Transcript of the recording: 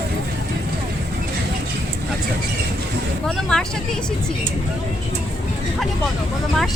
আচ্ছা আচ্ছা। বলো মার সাথে এসেছি। ওখানে বলো, বলো মার।